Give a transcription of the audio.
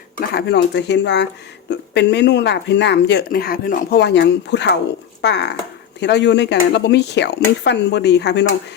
นะคะ พี่น้องจะเห็นว่าเป็นเมนูลาบที่น้ำเยอะนะคะพี่น้องเพราะว่าหยังผู้เฒ่าป้าที่เราอยู่ด้วยกันเราบ่มีแขวมีฟันบ่ดีค่ะพี่น้อง